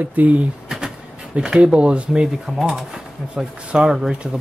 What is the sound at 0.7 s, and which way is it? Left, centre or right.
Bee, centre.